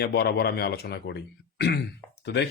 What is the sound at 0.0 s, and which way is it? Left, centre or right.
Speech, left.